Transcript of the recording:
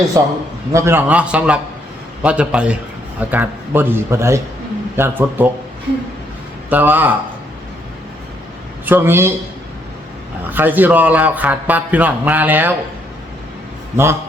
สองเนาะพี่น้องเนาะ สำหรับว่าจะไปอากาศบ่ดีปานใด ย่านฝนตก แต่ว่าช่วงนี้ใครที่รอลาวขาดปัดพี่น้องมาแล้วเนาะ